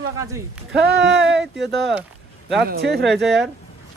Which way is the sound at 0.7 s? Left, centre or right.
Right.